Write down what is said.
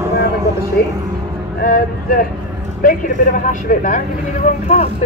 I haven't got the sheet. And making a bit of a hash of it now, giving you the wrong class. So